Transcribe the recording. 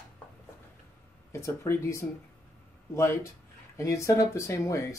It's a pretty decent light, and you'd set up the same way.